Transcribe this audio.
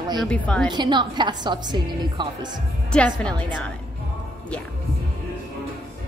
It'll be fun. We cannot pass up seeing a new coffee spot. Definitely not. Yeah.